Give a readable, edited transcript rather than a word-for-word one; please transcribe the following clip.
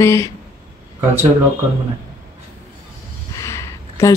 कल से ब्लॉग कौन बनाएगा? कल।